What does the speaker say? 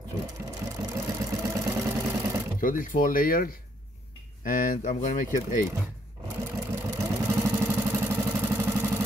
So these 4 layers, and I'm going to make it 8.